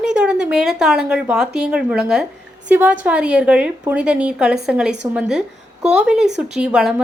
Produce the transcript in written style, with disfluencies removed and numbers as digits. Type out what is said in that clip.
தொடர்ந்து மேளதாளங்கள் வாத்தியங்கள் முழங்க சிவாச்சாரியர்கள் புனித நீர் கலசங்களை சுமந்து கோவிலை சுற்றி வலம்.